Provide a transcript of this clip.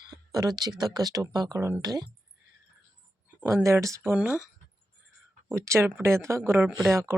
ರುಚಿಗೆ ತಕ್ಕಷ್ಟು ಉಪ್ಪು ಹಾಕೊಳ್ಳೋಣ ರೀ. 1-2 ಸ್ಪೂನು ಹುಚ್ಚೆಳ್ಳು ಪುಡಿ ಅಥವಾ ಗುರಳ್ಳು ಪುಡಿ.